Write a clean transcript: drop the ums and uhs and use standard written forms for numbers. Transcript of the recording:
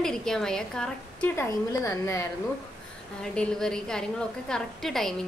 ഇരിക്കാൻ വയ്യ. കറക്റ്റ് ടൈമിൽ തന്നെയായിരുന്നു ഡെലിവറി കാര്യങ്ങളൊക്കെ, കറക്റ്റ് ടൈമിങ്.